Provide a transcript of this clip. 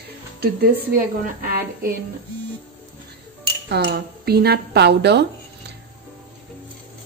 To this we are going to add in peanut powder.